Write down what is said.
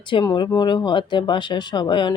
মুড়মুড়ে হওয়াতে বাসায় সবাই অনেক।